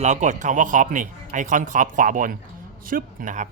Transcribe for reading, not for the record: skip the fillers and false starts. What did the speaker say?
เรากดคำว่า crop นี่ไอคอน crop ขวาบนชึบนะครับ